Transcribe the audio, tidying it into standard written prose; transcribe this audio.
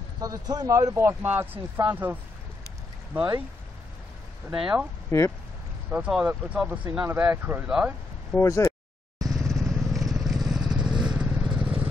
So there's two motorbike marks in front of me now. Yep. So it's obviously none of our crew though. What is that?